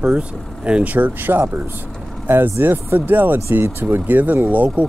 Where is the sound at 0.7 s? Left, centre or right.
Right.